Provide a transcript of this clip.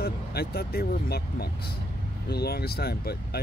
I thought they were mukmuks for the longest time, but I